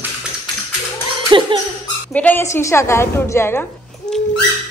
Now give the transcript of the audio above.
बेटा ये शीशा का है, टूट जाएगा।